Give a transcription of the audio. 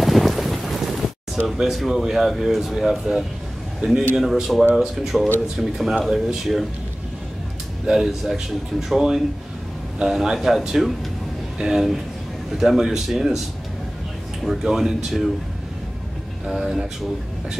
So basically what we have here is we have the new universal wireless controller that's going to be coming out later this year that is actually controlling an iPad 2, and the demo you're seeing is we're going into an actually.